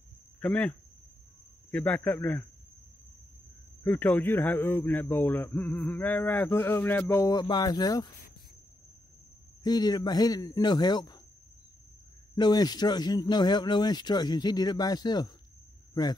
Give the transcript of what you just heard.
Come here. Get back up there. Who told you to open that bowl up? That raccoon opened that bowl up by himself. He did it by, he didn't, no help. No instructions, no help, no instructions. He did it by himself. Raccoon.